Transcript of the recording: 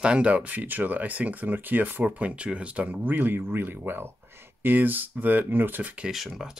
Standout feature that I think the Nokia 4.2 has done really, really well is the notification button.